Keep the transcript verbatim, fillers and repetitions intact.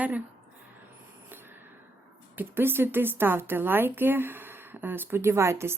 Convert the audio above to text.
Підписуйтесь, ставте лайки, сподівайтесь.